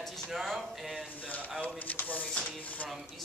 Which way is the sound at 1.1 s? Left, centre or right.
Left.